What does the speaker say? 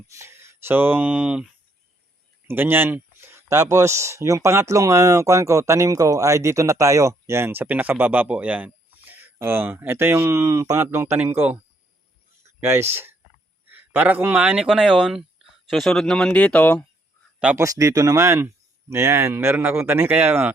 So, ganyan. Tapos, yung pangatlong kuwan ko, tanim ko ay dito na tayo. Yan, sa pinakababa po. Yan. Oh, ito yung pangatlong tanim ko. Guys. Para kung maani ko na yon, susunod naman dito. Tapos dito naman. Ayan, meron akong tanim kaya.